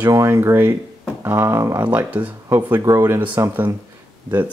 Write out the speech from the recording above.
Join, great. I'd like to hopefully grow it into something that.